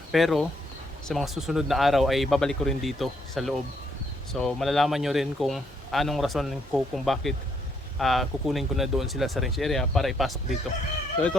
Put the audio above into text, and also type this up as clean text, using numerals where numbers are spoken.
Pero sa mga susunod na araw ay babalik ko rin dito sa loob. So malalaman nyo rin kung anong rason ko kung bakit kukunin ko na doon sila sa range area para ipasok dito. So ito.